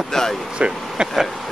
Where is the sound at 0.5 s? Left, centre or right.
Right.